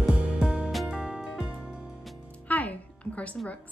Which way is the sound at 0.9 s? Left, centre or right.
Centre.